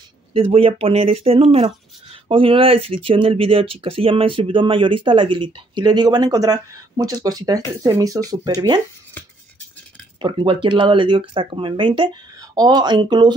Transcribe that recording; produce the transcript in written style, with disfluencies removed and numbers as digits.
Les voy a poner este número. O si no, en la descripción del video, chicas. Se llama Distribuidor Mayorista La Aguilita. Y les digo, van a encontrar muchas cositas. Este se me hizo súper bien, porque en cualquier lado les digo que está como en 20. O incluso